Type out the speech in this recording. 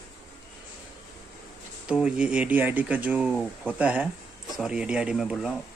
तो ये ADID का जो होता है, सॉरी ADID मैं बोल रहा हूँ,